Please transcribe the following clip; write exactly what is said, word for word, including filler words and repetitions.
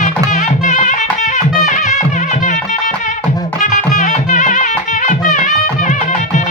(no speech)